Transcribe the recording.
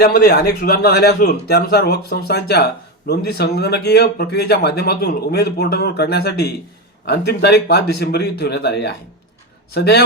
त्यामध्ये अनेक सुधारणा झाल्या असून त्यानुसार वक्फ संस्थांच्या नोंदी संगणकीय प्रक्रियेच्या माध्यमातून उमेद पोर्टलवर करण्यासाठी अंतिम तारीख 5 डिसेंबर ठेवण्यात आली आहे. सध्या या